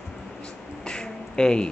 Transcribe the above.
T, A.